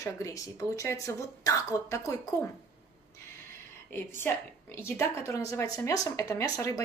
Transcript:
Агрессии. Получается вот так вот, такой ком. И вся еда, которая называется мясом, это мясо, рыба,